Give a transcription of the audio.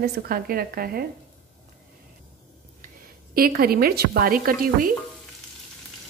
सुखा के रखा है। एक हरी मिर्च बारीक कटी हुई।